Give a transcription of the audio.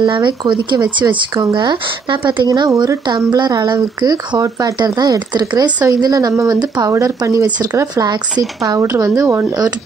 நல்லாவே கொதிக்க வச்சு வச்சுக்கோங்க. நான் பார்த்தீங்கன்னா ஒரு டம்ளர் அளவுக்கு ஹாட் வாட்டர் தான் எடுத்துருக்கிறேன். ஸோ இதில் நம்ம வந்து பவுடர் பண்ணி வச்சுருக்கிற flaxseed powder வந்து ஒரு